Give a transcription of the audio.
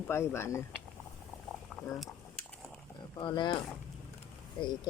ไปบาดนี้ พอแล้ว ใส่อีก